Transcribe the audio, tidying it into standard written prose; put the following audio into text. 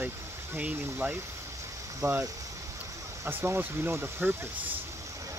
Like pain in life, but as long as we know the purpose.